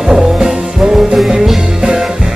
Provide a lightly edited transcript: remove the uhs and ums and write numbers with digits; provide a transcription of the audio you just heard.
Slowly we can.